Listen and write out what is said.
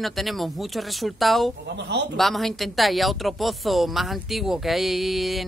No tenemos muchos resultados. Pues vamos a otro. Vamos a intentar ir a otro pozo más antiguo que hay.